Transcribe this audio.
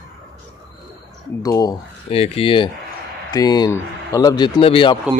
दो, एक ये, तीन, मतलब जितने भी आपको।